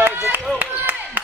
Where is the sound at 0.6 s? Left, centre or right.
Right.